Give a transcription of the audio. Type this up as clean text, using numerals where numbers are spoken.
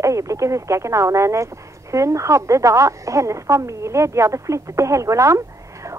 Øyeblikket husker jeg ikke navnet hennes. Hun hadde da, hennes familie, de hadde flyttet til Helgoland.